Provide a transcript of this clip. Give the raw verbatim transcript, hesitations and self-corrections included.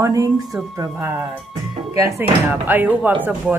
Morning, सुप्रभात। कैसे हैं आप? I hope आप सब बहुत।